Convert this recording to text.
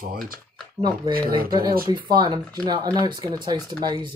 Not really, but it'll be fine. You know, I know it's going to taste amazing.